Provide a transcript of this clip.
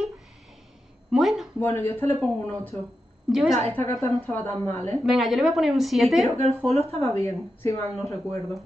Bueno. Bueno, yo a esta le pongo un 8. Esta carta no estaba tan mal, ¿eh? Venga, yo le voy a poner un 7. Y creo que el holo estaba bien, si mal no recuerdo.